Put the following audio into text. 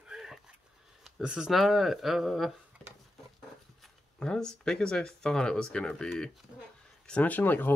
This is not as big as I thought it was gonna be. Because I mentioned like